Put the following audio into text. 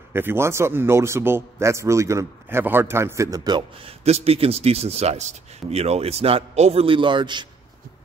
If you want something noticeable, that's really going to have a hard time fitting the bill. This beacon's decent sized. You know, it's not overly large.